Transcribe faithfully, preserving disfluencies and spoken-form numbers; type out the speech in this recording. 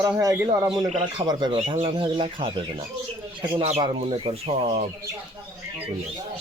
ওরা হয়ে গেলে ওরা মনে করে খাবার পাবে না, ধান হয়ে গেলে আর খাওয়া পাবে না। এখন আবার মনে কর সব।